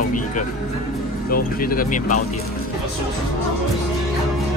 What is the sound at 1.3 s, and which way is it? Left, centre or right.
Speech, left.